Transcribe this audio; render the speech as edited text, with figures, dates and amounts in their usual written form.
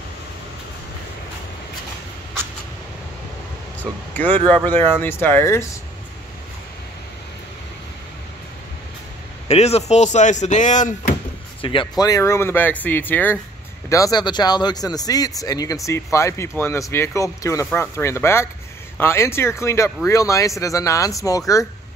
So good rubber there on these tires. It is a full-size sedan, so you've got plenty of room in the back seats here. It does have the child hooks in the seats, and you can seat 5 people in this vehicle, 2 in the front, 3 in the back. Interior cleaned up real nice. It is a non-smoker.